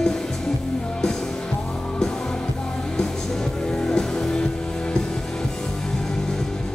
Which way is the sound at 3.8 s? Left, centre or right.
Centre.